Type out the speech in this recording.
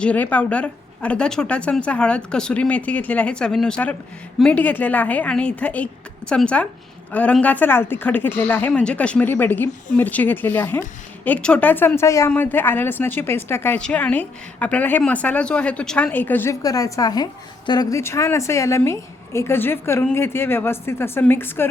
जिरे पावडर, अर्धा छोटा चमचा हळद, कसुरी मेथी घेतलेली आहे, चवीनुसार मीठ घेतलेलं आहे आणि इथं एक चमचा रंगाचा लाल तिखट घेतलेला आहे, म्हणजे काश्मीरी बेडगी मिरची घेतलेली आहे. एक छोटा चमचा यामध्ये आलं लसणाची पेस्ट टाकायची आणि आपल्याला हे मसाला जो आहे तो छान एकजीव करायचा आहे. तर अगदी छान असं याला मी एकजीव करून घेते, व्यवस्थित असं मिक्स करून.